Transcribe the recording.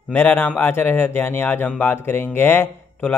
मेरा नाम आचार्य है ध्यानी। आज हम बात करेंगे तुला।